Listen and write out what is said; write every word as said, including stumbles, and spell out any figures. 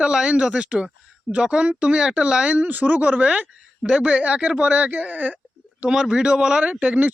Line যথেষ্ট। যখন তুমি একটা লাইন শুরু করবে, দেখবে একের পর এক তোমার ভিডিও বলার টেকনিক।